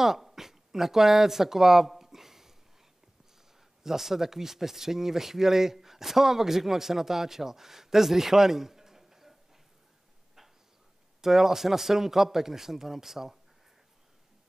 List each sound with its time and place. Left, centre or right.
0.0 s a sound: centre
3.8 s speech: centre
11.1 s speech: centre